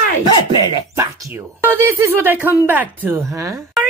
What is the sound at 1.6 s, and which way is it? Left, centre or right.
Speech, right.